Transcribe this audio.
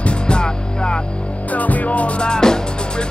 Tell 'em we all live.